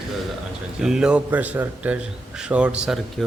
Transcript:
Low pressure test, short circuit.